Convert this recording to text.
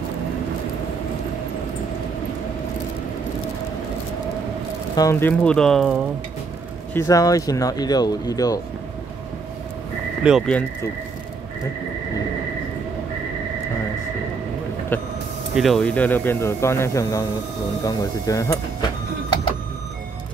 上顶埔的732型号165166编组，1、2、4，对，165166编组高亮线钢轮钢轨是9号。